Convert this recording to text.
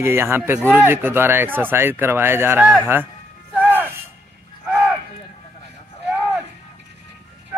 ये यहाँ पे गुरुजी के द्वारा एक्सरसाइज करवाया जा रहा है।